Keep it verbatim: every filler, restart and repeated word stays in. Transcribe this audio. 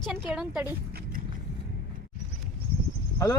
ಕೇಳೋನ್ ತಡಿ. ಹಲೋ.